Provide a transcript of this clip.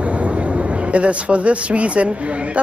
It is for this reason that